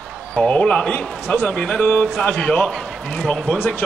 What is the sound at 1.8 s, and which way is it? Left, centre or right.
Speech, left.